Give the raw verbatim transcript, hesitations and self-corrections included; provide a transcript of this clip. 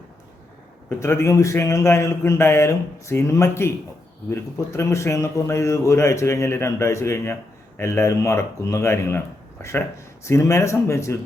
ഇത്രയധികം വിഷയങ്ങളും കാര്യങ്ങളൊക്കെ ഉണ്ടായാലും സിനിമയ്ക്ക് ഇവർക്കിപ്പോൾ ഇത്രയും വിഷയം എന്നൊക്കെ പറഞ്ഞാൽ ഇത് ഒരാഴ്ച കഴിഞ്ഞാൽ രണ്ടാഴ്ച കഴിഞ്ഞാൽ എല്ലാവരും മറക്കുന്ന കാര്യങ്ങളാണ്. പക്ഷേ സിനിമേനെ സംബന്ധിച്ച്.